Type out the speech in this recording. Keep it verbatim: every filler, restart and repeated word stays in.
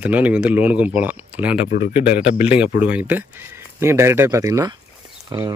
நீங்கள் வந்து லோனுக்கும் போகலாம். லேண்ட் அப்ரூவ் இருக்குது, டேரெக்டாக பில்டிங் அப்ரூவ் வாங்கிட்டு நீங்கள் டேரெக்டாக பார்த்தீங்கன்னா.